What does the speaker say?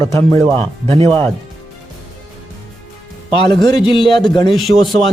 प्रथम मिळवा. धन्यवाद. पालघर जिल्ह्यात गणेशोत्सवा.